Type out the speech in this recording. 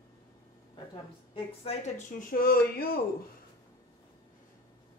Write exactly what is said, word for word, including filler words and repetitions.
But I'm excited to show you.